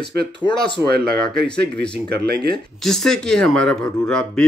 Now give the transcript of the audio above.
इस पे थोड़ा सा ऑयल लगाकर इसे ग्रीसिंग कर लेंगे, जिससे कि हमारा भटूरा